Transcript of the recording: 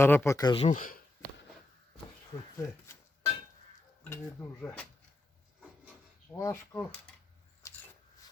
Зараз покажу, що це не дуже важко.